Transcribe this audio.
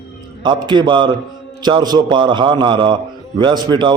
अबकी बार 400 पार हा नारा व्यासपीठावर.